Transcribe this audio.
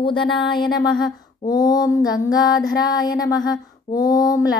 నమః. ఓం గంగాధరాయ నమః. ఓం.